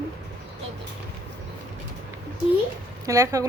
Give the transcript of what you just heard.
কি? লেখাগুলো।